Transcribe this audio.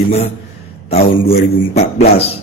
5 tahun 2014.